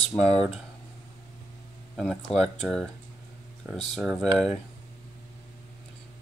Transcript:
Mode and the collector, go to survey.